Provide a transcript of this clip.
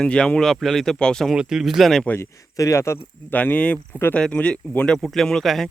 ज्यामुळं आपल्याला इथं पावसामुळं तीळ भिजला नाही पाहिजे. तरी आता दाणे फुटत आहेत, म्हणजे बोंड्या फुटल्यामुळं काय आहे.